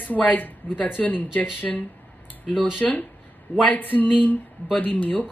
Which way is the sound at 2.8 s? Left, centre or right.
Left.